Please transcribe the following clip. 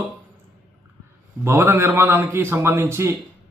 భవన నిర్మాణానికి సంబంధించి.